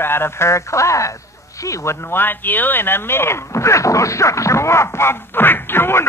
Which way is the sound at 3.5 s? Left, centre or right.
Left.